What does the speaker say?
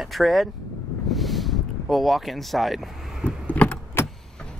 Tread. We'll walk inside.